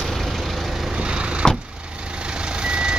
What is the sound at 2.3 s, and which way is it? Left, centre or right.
Reversing beeps, right.